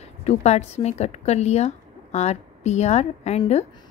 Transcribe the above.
Two parts में cut कर लिया, RPR and.